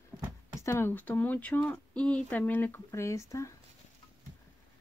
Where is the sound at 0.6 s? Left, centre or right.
Left.